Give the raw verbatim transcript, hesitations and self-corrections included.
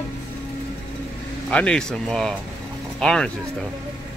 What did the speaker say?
I need some uh, oranges though.